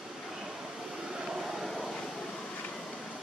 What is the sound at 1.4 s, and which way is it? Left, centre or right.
Vehicle, centre.